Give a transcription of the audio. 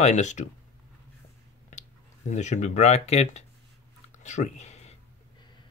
Minus 2. Then there should be bracket 3.